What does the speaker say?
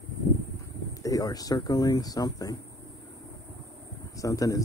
They are circling something. Something is